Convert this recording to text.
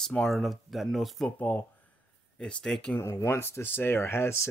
Smart enough that knows football is thinking or wants to say or has said.